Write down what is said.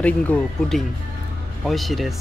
Ringo puding. Oishi desu.